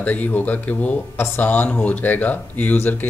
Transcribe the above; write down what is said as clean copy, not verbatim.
ये होगा कि वो आसान हो जाएगा यूज़र के।